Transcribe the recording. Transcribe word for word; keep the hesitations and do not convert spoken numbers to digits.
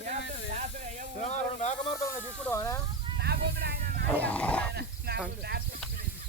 రెండు మేక మార్కలు ఉన్నాయి, తీసుకుంటావా? నాకు వద్దు నాయనా, నాకు.